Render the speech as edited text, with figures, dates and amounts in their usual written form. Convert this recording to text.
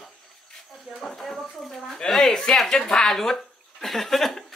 เฮ้ยแซ่บจนผ่าหลุด